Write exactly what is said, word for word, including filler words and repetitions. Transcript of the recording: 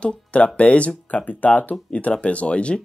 Trapézio, capitato e trapezoide.